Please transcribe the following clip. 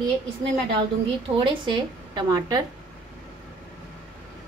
ये इसमें मैं डाल दूंगी थोड़े से टमाटर।